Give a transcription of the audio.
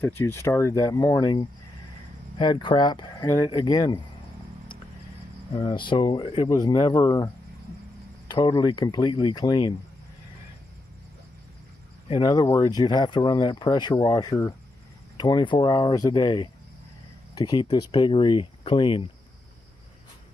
That you'd started that morning had crap in it again. So it was never totally, completely clean. In other words, you'd have to run that pressure washer 24 hours a day to keep this piggery clean.